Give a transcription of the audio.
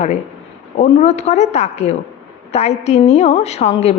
অনুরোধ করে তাকেও, তাই তিনিও সঙ্গে।